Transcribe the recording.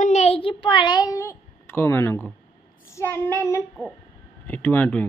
ନେଇକି ପଳେଇଲି। କୋଉମାନଙ୍କୁ? ସେମାନଙ୍କୁ। ଏ ଟୁଆଁ ଟୁଇଁ।